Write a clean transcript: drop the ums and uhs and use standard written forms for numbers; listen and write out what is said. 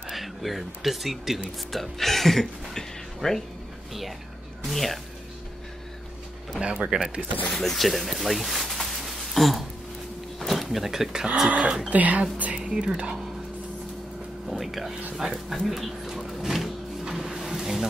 We're busy doing stuff. Right? Yeah. Yeah. But now we're gonna do something legitimately. I'm gonna cook katsu curry. They have tater tots. Oh my gosh. Okay. I'm gonna eat some of it. I know.